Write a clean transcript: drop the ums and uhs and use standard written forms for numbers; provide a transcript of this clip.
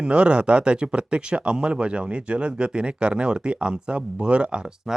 न राहता त्याची प्रत्यक्ष अंमलबजावणी जलद गतीने करण्यावरती आमचा भर असणार.